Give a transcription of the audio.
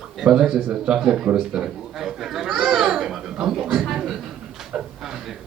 ಫಲಾಕ್ಷಿ sir chocolate ಕೊಡಿಸ್ತಾರೆ.